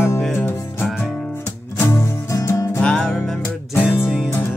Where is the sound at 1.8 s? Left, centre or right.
Left.